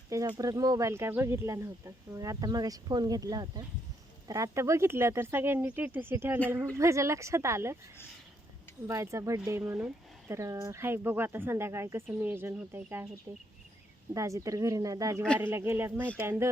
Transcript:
त्याच्या परत मोबाईल काय बघितला नव्हता. मग आता मगाशी फोन घेतला होता, तर आता बघितलं तर सगळ्यांनी स्टेटसही ठेवलेलं. मग माझ्या लक्षात आलं बायचा बड्डे म्हणून. तर हाय, बघू आता संध्याकाळी कसं नियोजन होतंय, काय होतंय. दाजी तर घरी नाही, दाजी वारीला गेल्यात माहिती आहे. आणि.